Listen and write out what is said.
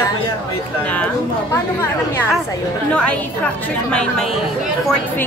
Na? Paano nga nangyari sa'yo? No, I fractured my fourth finger.